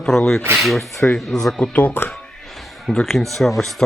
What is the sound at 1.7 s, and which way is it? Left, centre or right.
Speech, left.